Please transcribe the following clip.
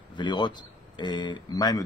ולראות מה הם יודעים.